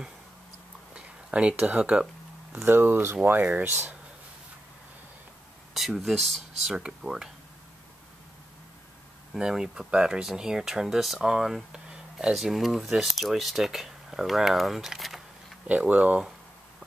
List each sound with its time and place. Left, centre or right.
0.9 s a sound: right
1.6 s speech: right
2.5 s speech: right
5.8 s speech: centre
9.4 s speech: centre
12.4 s speech: centre
15.6 s speech: right